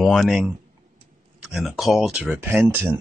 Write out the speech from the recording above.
Warning and a call to repentance.